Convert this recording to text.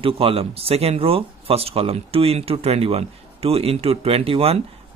Column, second row, first column, 2 into 21, 2 into 21.